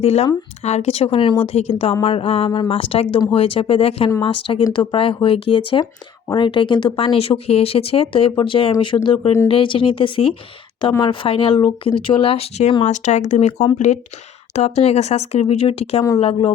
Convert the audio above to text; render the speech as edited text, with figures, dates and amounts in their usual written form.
দিলাম। আর কিছুক্ষণের মধ্যেই কিন্তু আমার আমার মাছটা একদম হয়ে যাবে। দেখেন মাছটা কিন্তু প্রায় হয়ে গিয়েছে, অনেকটাই কিন্তু পানি শুকিয়ে এসেছে। তো এই পর্যায়ে আমি সুন্দর করে নেড়ে নিতেছি। তো আমার ফাইনাল লুক কিন্তু চলে আসছে, মাছটা একদমই কমপ্লিট। তো আপনাদের কাছে আজকের ভিডিওটি কেমন লাগলো?